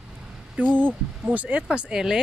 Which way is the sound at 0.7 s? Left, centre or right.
Right.